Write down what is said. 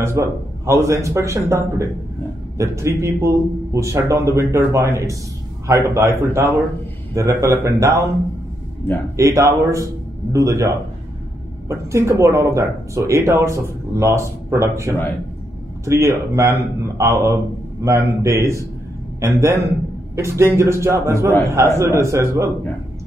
As well. How is the inspection done today? Yeah. There are three people who shut down the wind turbine. It's height of the Eiffel Tower. They rappel up and down. Yeah. 8 hours, do the job. But think about all of that. So 8 hours of lost production, 3 man days, and then it's dangerous job as well, hazardous as well. Yeah.